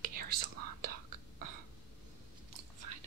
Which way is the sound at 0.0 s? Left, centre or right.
Right.